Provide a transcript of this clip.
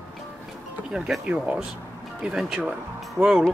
You'll get yours eventually. Whoa, look.